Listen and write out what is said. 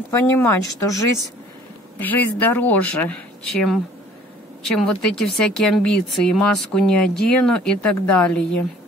Понимать, что жизнь дороже, чем вот эти всякие амбиции, маску не одену и так далее.